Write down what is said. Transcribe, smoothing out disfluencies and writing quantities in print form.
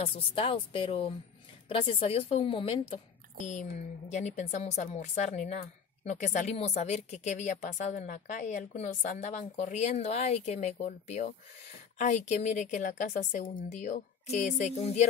Asustados, pero gracias a Dios fue un momento y ya ni pensamos almorzar ni nada. No que salimos a ver qué había pasado en la calle. Algunos andaban corriendo, ay, que me golpeó, ay, que mire que la casa se hundió, que se hundieron.